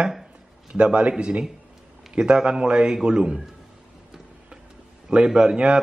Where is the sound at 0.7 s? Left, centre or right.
Right.